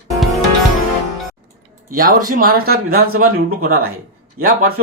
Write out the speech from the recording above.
यावर्षी महाराष्ट्रात विधानसभा निवडणूक होणार आहे. या पार्श्वभूमीवर.